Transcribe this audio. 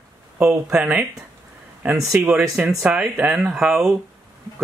Open it and see what is inside and how